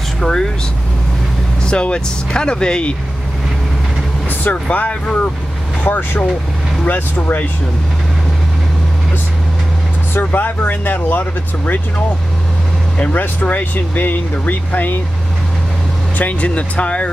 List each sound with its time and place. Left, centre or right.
0.2 s speech: centre
1.7 s speech: centre
4.6 s speech: left
10.1 s speech: left
13.0 s speech: left
16.2 s speech: left